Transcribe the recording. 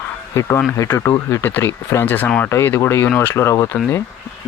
Hit 1, Hit 2, Hit 3 franchise అనమాట. ఇది కూడా యూనివర్స్లో రాబోతుంది.